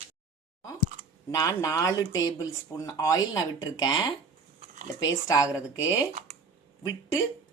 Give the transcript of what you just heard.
நான் 4 table spoon oil நான் விட்டுருக்கேன். இந்த பேஸ்ட் ஆகிறதுக்கு விட்டு.